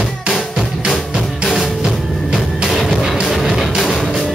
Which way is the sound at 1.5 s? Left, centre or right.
Centre.